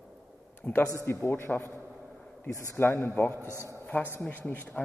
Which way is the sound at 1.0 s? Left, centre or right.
Left.